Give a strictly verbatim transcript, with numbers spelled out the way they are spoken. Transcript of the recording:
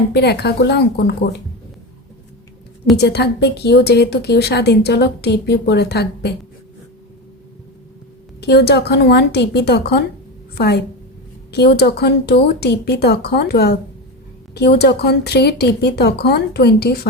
NP রেখাগুলো অঙ্কন করি। নিচে থাকবে কিউ, যেহেতু কিউ স্বাধীন চলক, টিপি উপরে থাকবে। কিউ যখন ওয়ান, টিপি তখন ফাইভ, কিউ যখন টু, টিপি তখন টুয়েলভ, কিউ যখন থ্রি, টিপি তখন টোয়েন্টি।